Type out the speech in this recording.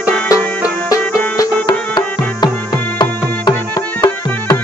(no speech)